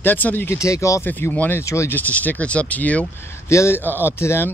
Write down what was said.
That's something you can take off if you want it. It's really just a sticker. It's up to you. The other, up to them.